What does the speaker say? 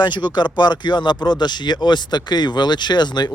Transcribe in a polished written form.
Майданчику Карпарк.ua на продаж є ось такий величезний.